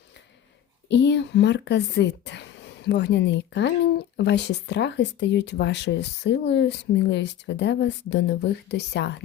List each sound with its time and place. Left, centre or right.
0.9 s speech: left